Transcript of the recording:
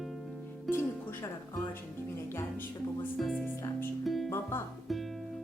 Timi koşarak ağacın dibine gelmiş ve babasına seslenmiş. "Baba,